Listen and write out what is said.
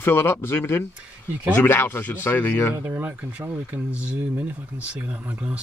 Fill it up, zoom it in? You can. Or zoom it out, I should say. The remote control, we can zoom in if I can see without my glasses.